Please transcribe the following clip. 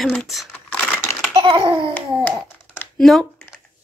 Damn it. No.